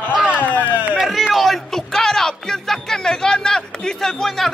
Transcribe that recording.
Me río en tu cara, piensas que me gana, dices buena.